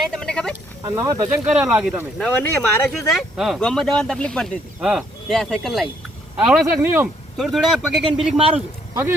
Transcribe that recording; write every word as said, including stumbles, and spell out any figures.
તમને ખબર? આ નવા ભજન કર્યા લાગી તમે. નવા નહીં, મારે શું છે, હા. ગામમાં જવાની તકલીફ પડતી હતી. હા. તે આ સાયકલ લાવી. આવડે છે કે નહીં આમ? થોડું થોડા પગે કઈને બ્રેક મારું છું. પગે.